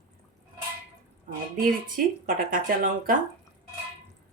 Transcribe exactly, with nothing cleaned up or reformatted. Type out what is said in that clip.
আর দিয়ে দিচ্ছি কটা কাঁচা লঙ্কা।